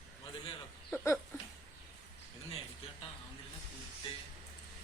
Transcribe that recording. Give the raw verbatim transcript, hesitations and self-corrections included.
മതിലേ? ഇത് നേരിട്ട് കേട്ടാ, ആവുന്നില്ല കുരുത്തേ.